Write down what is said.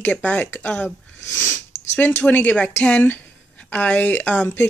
Get back, spend 20, get back 10. I picked